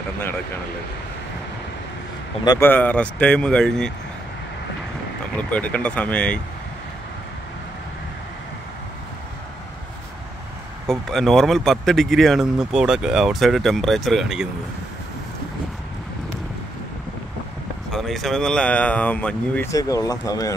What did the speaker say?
കിടന്ന് കിടക്കുകയാണല്ലോ. നമ്മുടെ ഇപ്പോൾ റെസ്റ്റ് ടൈം കഴിഞ്ഞ് നമ്മളിപ്പോൾ എടുക്കേണ്ട സമയമായി. ഇപ്പോൾ നോർമൽ 10 ഡിഗ്രിയാണ് ഇന്നിപ്പോൾ ഇവിടെ out side temperature കാണിക്കുന്നത്. സാധാരണ ഈ സമയത്ത് നല്ല മഞ്ഞ് വീഴ്ചയൊക്കെ ഉള്ള സമയമാണ്.